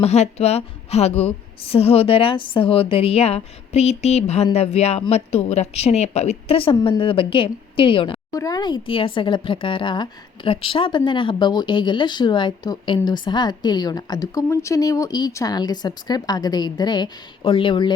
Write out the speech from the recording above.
ಮಹತ್ವ ಹಾಗೂ ಸಹೋದರ ಸಹೋದರಿಯ ಪ್ರೀತಿ, ಬಾಂಧವ್ಯ ಮತ್ತು ರಕ್ಷಣೆಯ ಪವಿತ್ರ ಸಂಬಂಧದ ಬಗ್ಗೆ ತಿಳಿಯೋಣ. ಪುರಾಣ ಇತಿಹಾಸಗಳ ಪ್ರಕಾರ ರಕ್ಷಾಬಂಧನ ಹಬ್ಬವು ಹೇಗೆಲ್ಲ ಶುರುವಾಯಿತು ಎಂದು ಸಹ ತಿಳಿಯೋಣ. ಅದಕ್ಕೂ ಮುಂಚೆ ನೀವು ಈ ಚಾನಲ್ಗೆ ಸಬ್ಸ್ಕ್ರೈಬ್ ಆಗದೇ ಇದ್ದರೆ ಒಳ್ಳೆ ಒಳ್ಳೆ.